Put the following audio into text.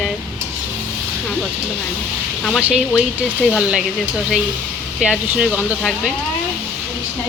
আমার পছন্দ হয় না। আমার সেই ওই টেস্টটাই ভালো লাগে, যে তো সেই পেঁয়াজ রসুনের গন্ধ থাকবে।